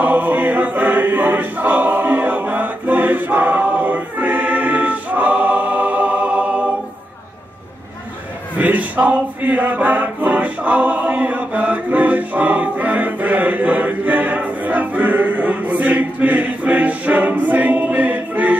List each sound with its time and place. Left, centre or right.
0.0 s choir: right
8.5 s music: centre